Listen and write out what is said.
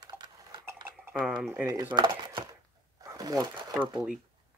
And it is like more purpley.